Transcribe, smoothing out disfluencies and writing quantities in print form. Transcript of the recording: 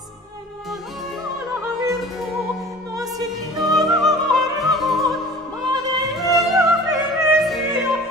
Se non ama la virtù, non si chiama amore amor, ma delirio frenesia.